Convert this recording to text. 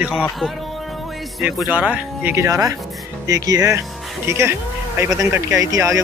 दिखाऊँ आपको, एक को जा रहा है, एक ही जा रहा है, एक ही है, ठीक है। आई पतंग कट के आई थी आगे।